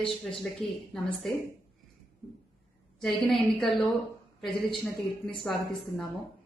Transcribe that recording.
ప్రజలకి నమస్తే. జరిగిన ఎన్నికల్లో ప్రజలిచ్చిన తీర్పుని స్వాగతిస్తున్నాము.